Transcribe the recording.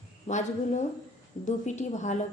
মাছগুলো দুপিটি ভালো।